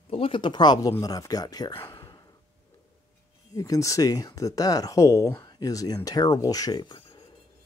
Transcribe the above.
But look at the problem that I've got here. You can see that that hole is in terrible shape.